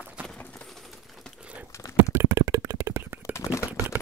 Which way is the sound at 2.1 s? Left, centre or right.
Right.